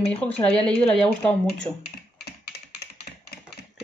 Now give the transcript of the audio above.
Me dijo que se lo había leído y le había gustado mucho.